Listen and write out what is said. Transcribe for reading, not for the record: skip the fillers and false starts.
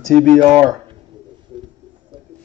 TBR.